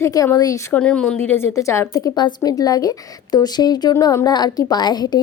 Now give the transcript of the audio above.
থেকে আমাদের ইস্কনের মন্দিরে যেতে 4 থেকে 5 মিনিট লাগে, তো সেই জন্য আমরা আর কি পায়ে হেঁটেই।